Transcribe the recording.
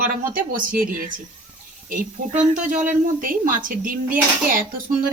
গরম হতে বসিয়ে দিয়েছি। এই ফুটন্ত জলের মধ্যেই মাছের ডিম দিয়ে আজকে এত সুন্দর।